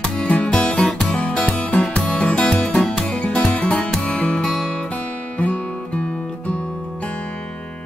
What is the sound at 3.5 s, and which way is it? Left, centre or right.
Music, left.